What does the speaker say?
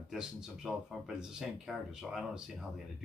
distance himself from it, but it's the same character, so I don't understand how they're going to do.